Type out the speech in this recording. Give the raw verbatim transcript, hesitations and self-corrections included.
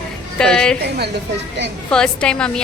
तर टाइम आलो, first time. First time आम्ही.